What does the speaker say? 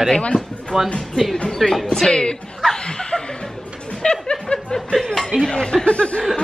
Ready? Okay, 1, 2, 3, 2. Eat it.